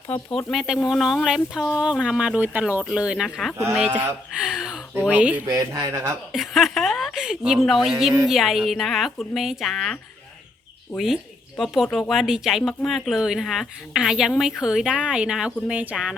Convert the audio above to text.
พ่อพจน์แม่แตงโมน้องแหลมทองนะคะ มาโดยตลอดเลยนะคะ คุณแม่จะ ครับ โอ้ย ที่มอบรีเบนให้นะครับ ยิ้มน้อยยิ้มใหญ่นะคะ คุณแม่จ๋า อุ้ยปอพดบอกว่าดีใจมากๆเลยนะคะ ยังไม่เคยได้นะคะ คุณแม่จ๋า